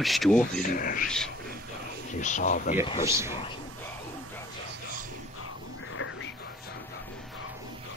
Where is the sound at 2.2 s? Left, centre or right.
Left.